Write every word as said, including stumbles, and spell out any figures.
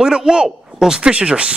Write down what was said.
Look at it. Whoa! Those fishes are